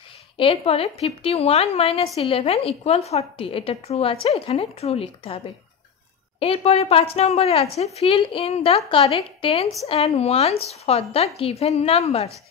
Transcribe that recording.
এরপরে 51 minus 11 equal 40, এটা true আছে, এখানে ট্রু লিখতে হবে। এরপরে 5 নম্বরে আছে fill in the correct tens and ones for the given numbers.